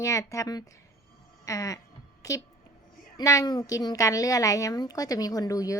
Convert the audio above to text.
เงี้ยทำ คลิป นั่งกินกันหรืออะไรเงี้ยมันก็จะมีคนดูเยอะ